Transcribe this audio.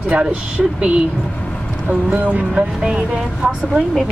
Out, it should be illuminated, possibly, maybe.